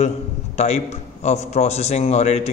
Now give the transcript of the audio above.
Type of processing or editing.